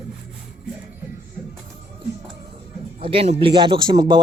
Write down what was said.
Again, obligado kasi magbawas.